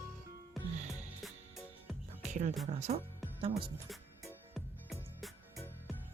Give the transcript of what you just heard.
바퀴를 돌아서 넘었습니다.